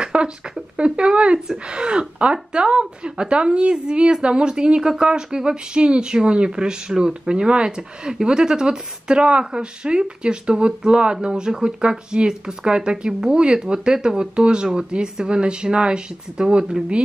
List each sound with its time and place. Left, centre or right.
0.0 s speech: right